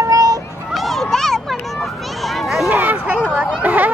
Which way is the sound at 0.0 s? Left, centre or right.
Right.